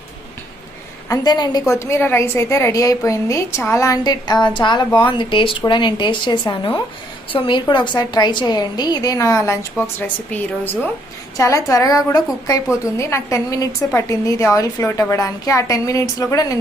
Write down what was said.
అంతేనండి, కొత్తిమీర రైస్ అయితే రెడీ అయిపోయింది. చాలా అంటే చాలా బాగుంది టేస్ట్ కూడా, నేను టేస్ట్ చేశాను. సో మీరు కూడా ఒకసారి ట్రై చేయండి. ఇదే నా lunch box recipe ఈరోజు. చాలా త్వరగా కూడా కుక్ అయిపోతుంది. నాకు 10 మినిట్స్ పట్టింది ఇది ఆయిల్ ఫ్లోట్ అవ్వడానికి. ఆ 10 మినిట్స్లో కూడా నేను